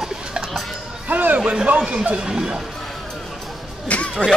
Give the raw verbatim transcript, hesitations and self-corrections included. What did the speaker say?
Hello and welcome to the Three.